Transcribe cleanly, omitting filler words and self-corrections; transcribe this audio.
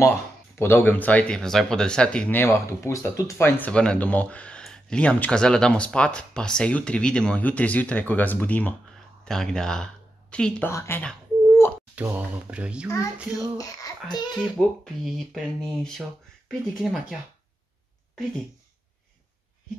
Po dolgem cajti, zdaj po 10 dnevah dopusta, tudi fajn se vrne domov. Liamčka zdajle damo spat, pa se jutri vidimo, jutri zjutraj, ko ga zbudimo. Tako da, 3, 2, 1. Dobro jutro, a ti bo prinesel. Pridi, gremo tja. Pridi.